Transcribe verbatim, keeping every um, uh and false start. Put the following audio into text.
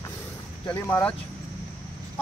चलिए महाराज।